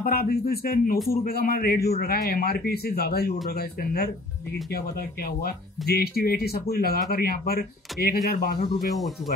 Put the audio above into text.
पर आप देखो तो इसका 900 रुपये का हमारा रेट जोड़ रखा है, MRP से ज़्यादा ही जोड़ रखा है इसके अंदर, लेकिन क्या पता क्या हुआ, GST VST सब कुछ लगाकर यहाँ पर 1062 रुपये हो चुका है।